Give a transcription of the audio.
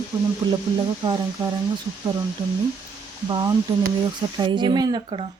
కొంచెం పుల్ల పుల్లగా కారం కారంగా సూపర్ ఉంటుంది, బాగుంటుంది. మీరు ఒకసారి ట్రై చేయండి. ఏమైంది అక్కడ?